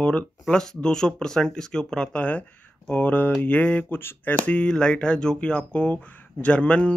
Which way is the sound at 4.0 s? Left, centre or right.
Left.